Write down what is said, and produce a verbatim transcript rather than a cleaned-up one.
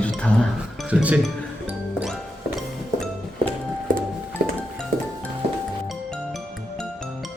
좋다. 좋지?